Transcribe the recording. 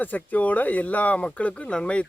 சக்தியோட எல்லா மக்களுக்கும் நன்மை.